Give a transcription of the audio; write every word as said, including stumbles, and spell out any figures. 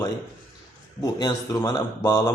Bu enstrümana bağlama.